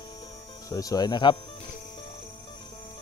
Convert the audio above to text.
สวยๆนะครับ